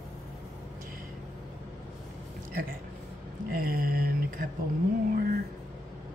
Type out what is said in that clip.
Okay, and a couple more.